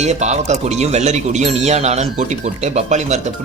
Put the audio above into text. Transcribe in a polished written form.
பாவக்காய் கொடியும் வெள்ளரி கொடியும் நீயா நானான்னு போட்டி போட்டு பப்பாளி மரத்தை.